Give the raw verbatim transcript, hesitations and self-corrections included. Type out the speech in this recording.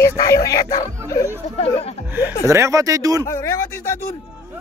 Is nou jou etter. Is reg wat hy doen? Reg wat is dat doen?